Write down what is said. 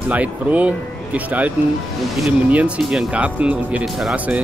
Light Pro gestalten und illuminieren Sie Ihren Garten und Ihre Terrasse